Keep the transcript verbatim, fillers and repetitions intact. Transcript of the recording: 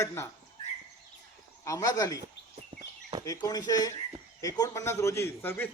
घटना अंमलात आली. एकोणीसशे एकोणपन्नास रोजी सव्वीस.